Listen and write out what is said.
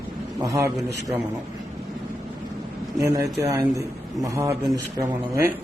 మహాభినిష్క్రమణం. నేనైతే ఆయనది మహాభినిష్క్రమణమే.